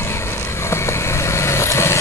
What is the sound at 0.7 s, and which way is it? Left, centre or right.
Vehicle, left.